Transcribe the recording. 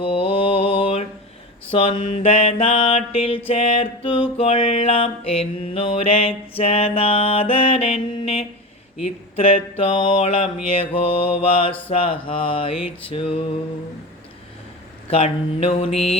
സ്വന്ത നാട്ടിൽ ചേർത്തു കൊള്ളാം എന്നുരച്ച നാഥനെന്നെ ഇത്രത്തോളം യഹോവ സഹായിച്ചു. കണ്ണുനീ.